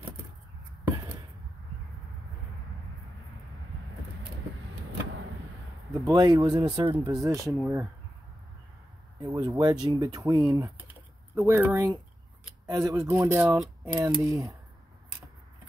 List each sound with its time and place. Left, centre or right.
5.9 s speech: centre
9.2 s speech: centre